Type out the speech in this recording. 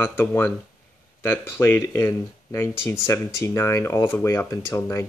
Not the one that played in 1979 all the way up until